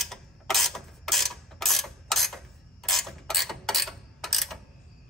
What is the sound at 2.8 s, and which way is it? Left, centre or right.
Mechanisms, centre.